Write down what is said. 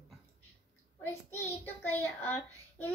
Pasti itu kayak ini.